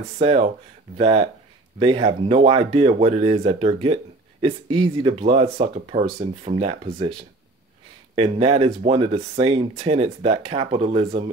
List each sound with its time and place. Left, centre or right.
0.2 s speech: right
8.2 s speech: right